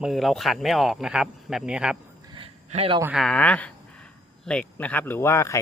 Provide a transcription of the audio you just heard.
มือเราขันไม่ออกนะครับ แบบนี้ครับ ให้เราหา เหล็กนะครับ หรือว่าไข